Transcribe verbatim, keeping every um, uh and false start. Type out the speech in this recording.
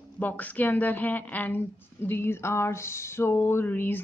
Box के अंदर है and these are so reasonable.